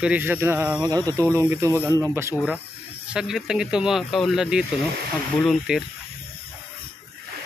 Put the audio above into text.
Pero sila na tutulong dito mag ano ng basura. Saglit lang ito mga kaunlad dito, no, mag-volunteer.